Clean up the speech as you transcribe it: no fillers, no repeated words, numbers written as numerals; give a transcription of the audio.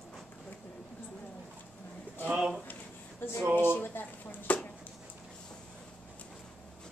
Was there an issue with that before, Mr. Chair?